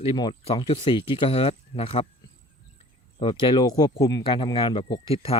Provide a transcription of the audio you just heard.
รีโมท 2.4 กิกะเฮิรตซ์นะครับ ระบบไจโรควบคุมการทำงานแบบ 6 ทิศทาง